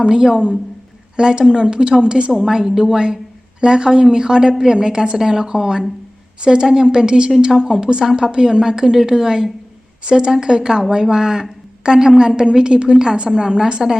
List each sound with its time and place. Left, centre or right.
0.0 s a woman's voice: centre
2.3 s a woman's voice: centre